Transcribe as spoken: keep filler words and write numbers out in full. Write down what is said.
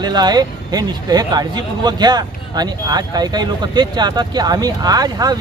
आहे. हे निष् हे काळजीपूर्वक घ्या. आणि आज काही काही लोक तेच चाहतात की आम्ही आज हा.